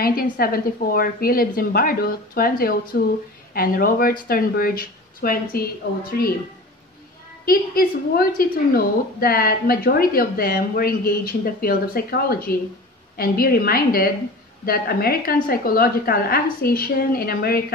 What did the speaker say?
1974, Philip Zimbardo, 2002, and Robert Sternberg, 2003. It is worthy to note that majority of them were engaged in the field of psychology, and be reminded that American Psychological Association and American